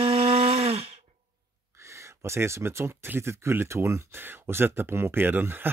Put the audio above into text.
Vad sägs om ett sånt litet gulligt horn och sätta på mopeden?